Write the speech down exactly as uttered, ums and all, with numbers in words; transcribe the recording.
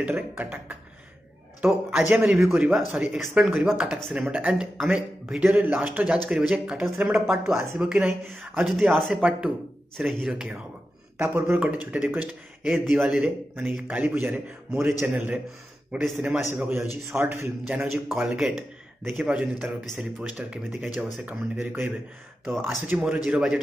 କଟକ। ତ ଆଜି ଆମେ ରିଭ୍ୟୁ କରିବା, ସରି, ଏକ୍ସପ୍ଲେନ୍ କରିବା କଟକ ସିନେମାଟା। ଆଣ୍ଡ ଆମେ ଭିଡ଼ିଓରେ ଲାଷ୍ଟ ଯାଞ୍ଚ କରିବା ଯେ କଟକ ସିନେମାଟା ପାର୍ଟ ଟୁ ଆସିବ କି ନାହିଁ, ଆଉ ଯଦି ଆସେ ପାର୍ଟ ଟୁ, ସେଟା ହିରୋ କିଏ ହେବ। ତା ପୂର୍ବରୁ ଗୋଟେ ଛୋଟ ରିକ୍ୱେଷ୍ଟ, ଏ ଦିୱାଲିରେ ମାନେ କାଳୀ ପୂଜାରେ ମୋର ଏ ଚ୍ୟାନେଲରେ ଗୋଟେ ସିନେମା ଆସିବାକୁ ଯାଉଛି, ସର୍ଟ ଫିଲ୍ମ, ଯାହା ହେଉଛି କଲଗେଟ୍। ଦେଖିପାରୁଛନ୍ତି ତାର ଅଫିସିଆଲି ପୋଷ୍ଟର କେମିତି ହେଇଛି, ଅବଶ୍ୟ କମେଣ୍ଟ କରି କହିବେ। ତ ଆସୁଛି ମୋର ଜିରୋ ବାଜେଟ୍।